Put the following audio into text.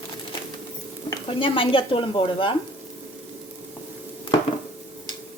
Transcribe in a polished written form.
கொஞ்சம் மஞ்சத்தூளும் போடுவோம்.